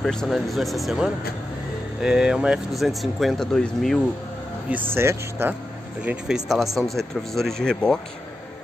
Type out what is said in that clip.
Personalizou essa semana. É uma F250 2007, tá? A gente fez instalação dos retrovisores de reboque.